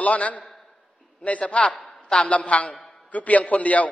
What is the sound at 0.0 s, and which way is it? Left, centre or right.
A man's voice, left.